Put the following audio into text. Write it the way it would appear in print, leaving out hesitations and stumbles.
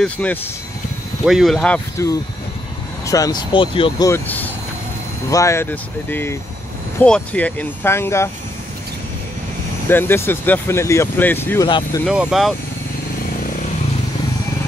Business where you will have to transport your goods via the port here in Tanga, then this is definitely a place you will have to know about.